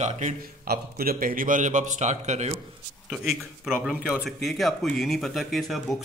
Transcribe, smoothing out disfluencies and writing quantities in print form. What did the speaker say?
Started, आपको जब पहली बार जब आप स्टार्ट कर रहे हो तो एक प्रॉब्लम क्या हो सकती है कि आपको ये नहीं पता कि सर बुक्स।